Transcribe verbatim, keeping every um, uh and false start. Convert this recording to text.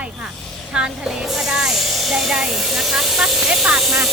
ค่ะ ชานทะเลก็ได้ใดๆนะคะไปเจ๊ปากมา